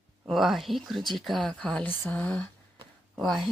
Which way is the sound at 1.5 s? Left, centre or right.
Centre.